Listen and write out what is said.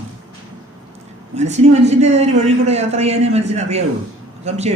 മനസ്സിന് മനസ്സിന്റേതായ ഒരു വഴി കൂടെ യാത്ര ചെയ്യാനേ മനസ്സിനറിയാവുള്ളൂ, സംശയം.